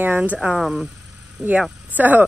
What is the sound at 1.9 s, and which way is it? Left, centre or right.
Speech, right.